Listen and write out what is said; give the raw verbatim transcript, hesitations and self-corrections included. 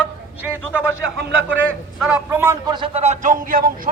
সেই দূতাবাসে হামলা করে তারা প্রমাণ করেছে তারা জঙ্গি এবং।